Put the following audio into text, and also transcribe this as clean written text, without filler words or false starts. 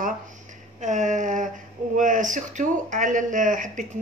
و surtout على حبيت.